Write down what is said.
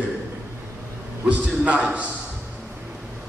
We still nice.